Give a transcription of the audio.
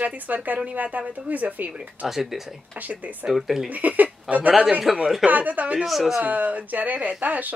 ગુજરાતી સ્વરકારોની વાત આવે તો who is your favourite? Ashit Desai. Ashit Desai. Totally. હમણાં જ એમને મળ્યો. હા, તો તમે તો જ્યારે રહેતા હશો.